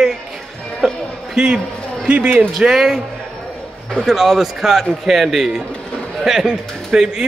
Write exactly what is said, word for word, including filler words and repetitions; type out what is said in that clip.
P, P B and J. Look at all this cotton candy. And they've even